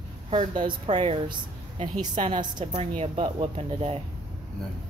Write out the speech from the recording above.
Heard those prayers, and he sent us to bring you a butt whooping today. No.